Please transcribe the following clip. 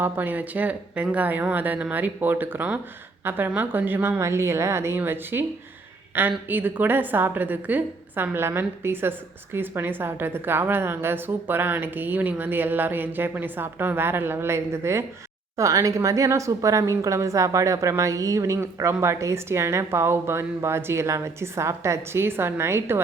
பண்ணி வச்ச வெங்காயம் அதை அந்த மாதிரி போட்டுக்கிறோம். அப்புறமா கொஞ்சமாக மல்லி இலை அதையும் வச்சு, அண்ட் இது கூட சாப்பிட்றதுக்கு some lemon pieces squeeze பண்ணி சாப்பிட்றதுக்கு. அவ்வளோதாங்க. சூப்பராக அன்றைக்கி ஈவினிங் வந்து எல்லோரும் என்ஜாய் பண்ணி சாப்பிட்டோம். வேறு லெவலில் இருந்தது. ஸோ அன்றைக்கி மதியானம் சூப்பராக மீன் குழம்பு சாப்பாடு, அப்புறமா ஈவினிங் ரொம்ப டேஸ்டியான பாவ் பன் பாஜி எல்லாம் வச்சு சாப்பிட்டாச்சு. So night.